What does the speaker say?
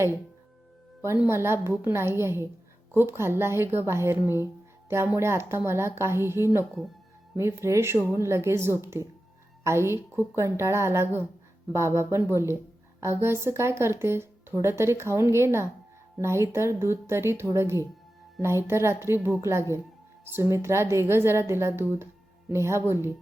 आई, पण मला भूक नाही आहे. खूप खाल्लं आहे गं बाहेर मी, त्यामुळे आता मला काहीही नको. मी फ्रेश होऊन लगेच झोपते. आई, खूप कंटाळा आला गं. बाबा पण बोलले, अगं असं काय करतेस, थोडं तरी खाऊन घे ना, नाहीतर दूध तरी थोडं घे, नाहीतर रात्री भूक लागेल. सुमित्रा, दे गं जरा तिला दूध. नेहा बोलली.